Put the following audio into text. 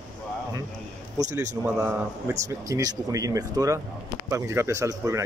Πώς τη βλέπεις την ομάδα με τις κινήσεις που έχουν γίνει μέχρι τώρα; Υπάρχουν και κάποιες άλλες που πρέπει να